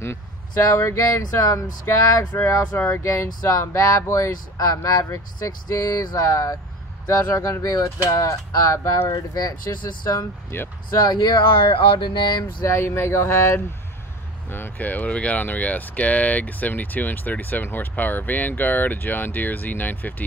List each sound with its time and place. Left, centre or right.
0.0 s speech: left
10.5 s speech: left
11.0 s speech: left
12.6 s speech: left
14.5 s speech: left